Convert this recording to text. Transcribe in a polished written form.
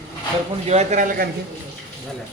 Sir, कोण जेवायचं राहिलं का आणखी? झालं.